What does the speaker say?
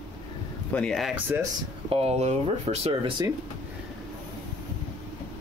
Plenty of access all over for servicing.